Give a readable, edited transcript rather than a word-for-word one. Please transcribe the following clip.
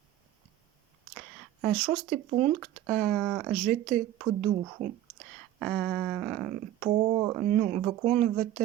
Шостий пункт – жити по духу, ну, виконувати.